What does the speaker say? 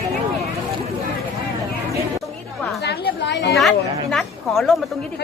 ตรงนี้ดีกว่า ล้างเรียบร้อยแล้ว พี่นัทขอร่มมาตรงนี้ดีกว่า